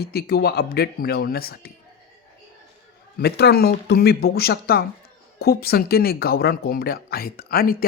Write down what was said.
माहिती किंवा अपडेट मिळवण्यासाठी. मित्रांनो, तुम्ही बघू शकता, खूप संख्येने गावरान कोंबड्या आहेत आणि त्या.